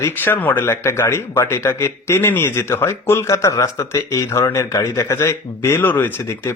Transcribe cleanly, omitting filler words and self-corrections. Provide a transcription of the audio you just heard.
রিক্সার মডেল একটা গাড়ি, বাট এটাকে টেনে নিয়ে যেতে হয়। কলকাতার রাস্তাতে এই ধরনের গাড়ি দেখা যায়। বেলও রয়েছে দেখতে।